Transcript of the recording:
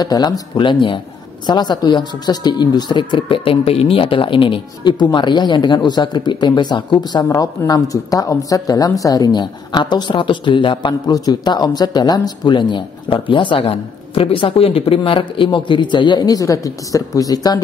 Dalam sebulannya. Salah satu yang sukses di industri keripik tempe ini adalah ini nih, Ibu Maria yang dengan usaha keripik tempe sagu bisa meraup 6 juta omset dalam seharinya atau 180 juta omset dalam sebulannya. Luar biasa kan? Keripik sagu yang diberi merek Imogiri Jaya ini sudah didistribusikan